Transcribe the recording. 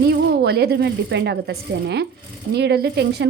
ನೀವು ಹೊಲಿಯೋದ್ರ ಮೇಲೆ ಡಿಪೆಂಡ್ ಆಗುತ್ತೆ ಅಷ್ಟೇ. ನೀಡಲ್ಲಿ ಟೆನ್ಷನ್.